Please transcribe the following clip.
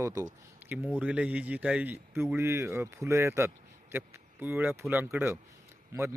होतो की मोहरीला ही जी काही पिवळी फुलं येतात, त्या पिवळ्या फुलांकडं मध.